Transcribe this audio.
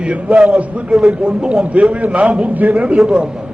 எல்லா வஸ்துக்களை கொண்டும் உன் தேவையை நான் பூர்த்தி செய்யறேன்னு சொல்றான்.